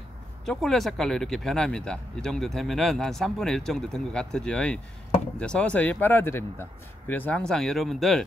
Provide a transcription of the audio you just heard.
초콜릿 색깔로 이렇게 변합니다. 이 정도 되면은 한 3분의 1 정도 된 것 같으죠. 이제 서서히 빨아들입니다. 그래서 항상 여러분들.